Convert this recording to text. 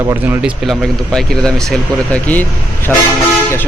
Original display আমরা কিন্তু পাইকারি দামে সেল করে থাকি সারা বাংলাদেশে ক্যাশ।